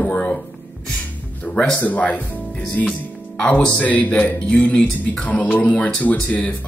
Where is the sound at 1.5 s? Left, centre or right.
Left.